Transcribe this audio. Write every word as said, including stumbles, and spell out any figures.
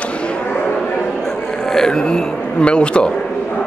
Eh, me gustó.